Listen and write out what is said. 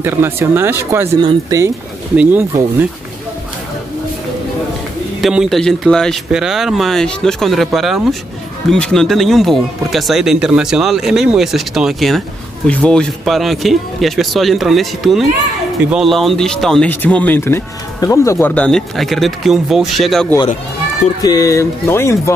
Internacionais quase não tem nenhum voo, né? Tem muita gente lá a esperar, mas nós quando reparamos, vimos que não tem nenhum voo, porque a saída internacional é mesmo essas que estão aqui, né? Os voos param aqui e as pessoas entram nesse túnel e vão lá onde estão neste momento, né? Mas vamos aguardar, né? Acredito que um voo chega agora, porque não é em vão.